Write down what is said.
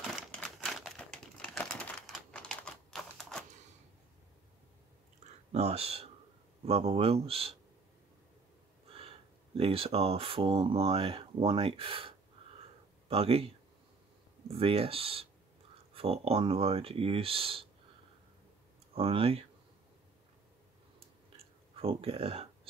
Nice rubber wheels. These are for my 1/8 buggy VS for on-road use only. Thought get a